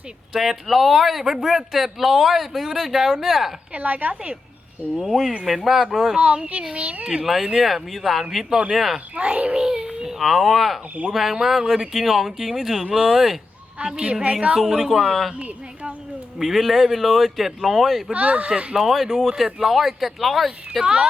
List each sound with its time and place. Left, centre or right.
0.3 s speech: centre
3.8 s a woman's voice: right
5.0 s speech: centre
6.7 s a woman's voice: right
7.5 s speech: centre
9.1 s a woman's voice: right
9.6 s babbling: centre
10.1 s speech: centre
14.0 s a woman's voice: right
14.6 s speech: centre
16.4 s speech: centre
18.1 s a woman's voice: right
18.7 s speech: centre
20.8 s speech: right